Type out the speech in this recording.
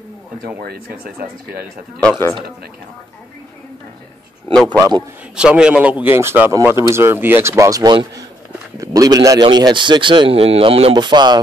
And don't worry, it's going to say Assassin's Creed. I just have to do that to set up an account. No problem. So I'm here at my local GameStop. I'm about to reserve the Xbox One. Believe it or not, they only had 6 in, and I'm number 5.